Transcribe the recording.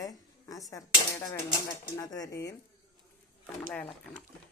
ആ ശർക്കരയുടെ വെള്ളം വറ്റുന്നത് വരെയും നമ്മൾ ഇളക്കണം.